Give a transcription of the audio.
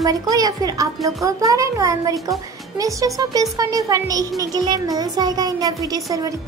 को या फिर आप लोग को 12 नवंबर को mister shop discount event देखने के लिए मिल जाएगा इंडिया पीटी सर्वर।